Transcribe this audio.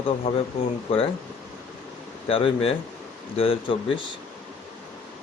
ভাবে পূরণ করে 13ই মে 2024।